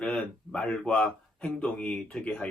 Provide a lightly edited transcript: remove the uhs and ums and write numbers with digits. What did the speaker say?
말과 행동이 되게 하여.